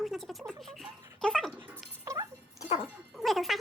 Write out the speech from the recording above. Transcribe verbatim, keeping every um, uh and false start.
나 진짜 춥다. 개싸해. 춥다고? 왜 개싸해?